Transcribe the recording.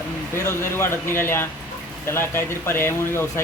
बेरोजगारी वाढत निघाल्या, त्याला काहीतरी पर्याय म्हणून व्यवसाय.